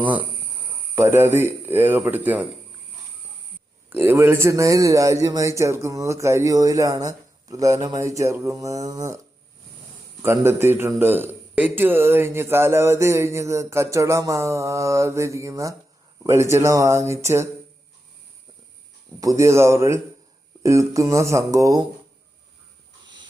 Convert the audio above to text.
പരാതി രേഖപ്പെടുത്തിയാൽ മതി. വെളിച്ചെണ്ണയിൽ രാജ്യമായി ചേർക്കുന്നത് കരി ഓയിലാണ് പ്രധാനമായി ചേർക്കുന്നതെന്ന് കണ്ടെത്തിയിട്ടുണ്ട്. ഡേറ്റ് കഴിഞ്ഞ്, കാലാവധി കഴിഞ്ഞ് കച്ചവടമാകാതിരിക്കുന്ന വെളിച്ചെണ്ണ വാങ്ങിച്ച് പുതിയ കവറിൽ വിൽക്കുന്ന സംഘവും.